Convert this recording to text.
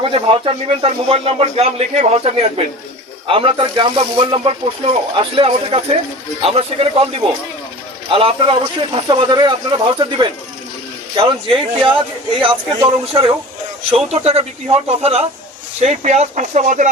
যে ভাউচার নেবেন তার মোবাইল নাম্বার, গ্রাম লিখে ভাউচার নিয়ে আসবেন। আমরা তার গ্রাম বা মোবাইল নাম্বার প্রশ্ন আসলে আমাদের কাছে আমরা সেখানে কল দিব। আর আপনারা অবশ্যই খুচরা বাজারে আপনারা ভাউচার দিবেন, কারণ যেই পেঁয়াজ এই আজকের দর অনুসারেও 70 টাকা বিক্রি হওয়ার কথা না, সেই পেঁয়াজ খুচরা বাজারে।